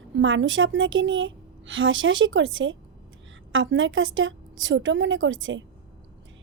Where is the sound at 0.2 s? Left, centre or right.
Right.